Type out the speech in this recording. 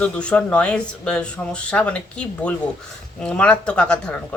দূষণ, নয়েজ সমস্যা, মানে কি বলবো, মারাত্মক আকার ধারণ করে।